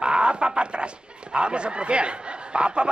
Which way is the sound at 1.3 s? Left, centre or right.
Right.